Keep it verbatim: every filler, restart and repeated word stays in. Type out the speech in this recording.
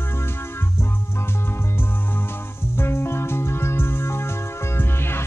(no speech)